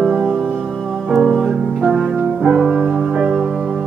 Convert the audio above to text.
Can